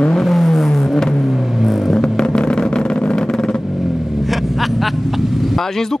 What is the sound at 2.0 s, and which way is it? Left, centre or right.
Vehicle, left.